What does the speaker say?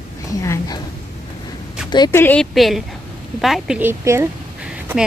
Ayan. Ito ipil-ipil. Diba? Ipil-ipil.